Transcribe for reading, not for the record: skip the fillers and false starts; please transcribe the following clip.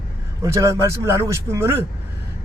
오늘 제가 말씀을 나누고 싶은 거는